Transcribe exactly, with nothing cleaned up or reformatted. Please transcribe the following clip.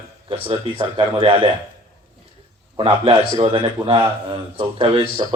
कसरती सरकारमध्ये आल्या, पण आपल्या आशीर्वादाने पुन्हा अ, चौथ्या वेळेस शपथ.